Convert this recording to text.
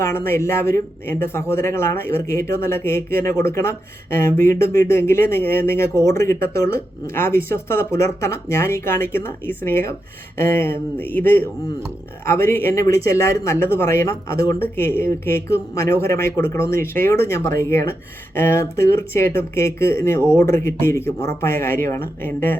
കാണുന്ന എല്ലാവരും എന്റെ സഹോദരങ്ങളാണ്. ഇവർക്ക് ഏറ്റവും നല്ല കേക്ക് തന്നെ കൊടുക്കണം. വീണ്ടും വീണ്ടും എങ്കിലേ നിങ്ങൾക്ക് ഓർഡർ കിട്ടത്തുള്ളൂ. ആ വിശ്വസ്തത പുലർത്തണം. ഞാൻ ഈ കാണിക്കുന്ന ഈ സ്നേഹം ഇത് അവർ എന്നെ വിളിച്ചെല്ലാവരും നല്ലത് പറയണം. അതുകൊണ്ട് കേക്ക് മനോഹരമായി കൊടുക്കണമെന്ന് നിഷയോട് ഞാൻ പറയുകയാണ്. തീർച്ചയായിട്ടും കേക്കിന് ഓർഡർ കിട്ടിയിരിക്കും, ഉറപ്പായ കാര്യമാണ്. എന്റെ.